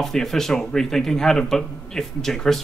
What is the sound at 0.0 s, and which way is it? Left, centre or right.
Speech, centre.